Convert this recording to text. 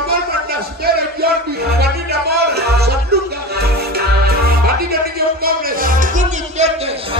Amor, Nasmero, Jordi, Juanita Amor, San Lucas, Martina Niños Pobres, Cookies Verdes.